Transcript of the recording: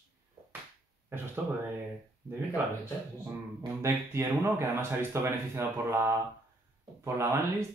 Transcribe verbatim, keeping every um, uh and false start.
Eso es todo de, de Virtual. Sí, sí. Un, un deck tier uno que además se ha visto beneficiado por la, por la banlist.